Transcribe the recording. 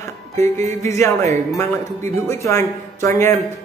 Cái video này mang lại thông tin hữu ích cho anh em.